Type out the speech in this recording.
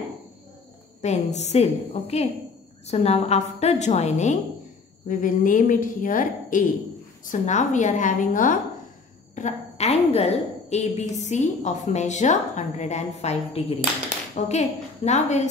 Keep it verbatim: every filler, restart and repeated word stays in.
Pencil. Okay. So now after joining, we will name it here A. So now we are having a angle A B C of measure one hundred and five degree. Okay. Now we'll